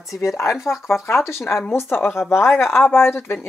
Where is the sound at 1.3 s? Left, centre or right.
Centre.